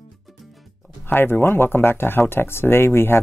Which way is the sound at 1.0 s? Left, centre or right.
Left.